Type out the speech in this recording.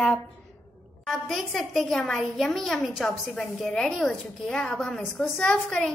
आप देख सकते हैं कि हमारी yummy yummy chop suey बनके रेडी हो चुकी है। अब हम इसको सर्व करेंगे।